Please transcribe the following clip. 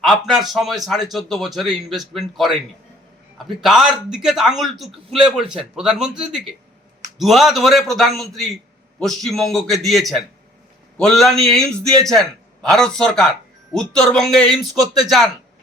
আপনার সময় 14.5 বছরে ইনভেস্টমেন্ট করেনি। আপনি কার দিকে আঙুল তুলে বলছেন? প্রধানমন্ত্রীর দিকে? দুহাত ভরে প্রধানমন্ত্রী পশ্চিমবঙ্গকে দিয়েছেন, কল্যাণী এইমস দিয়েছেন ভারত সরকার, উত্তরবঙ্গে এইমস করতে চান।